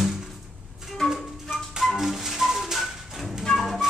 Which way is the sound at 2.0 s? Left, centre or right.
Centre.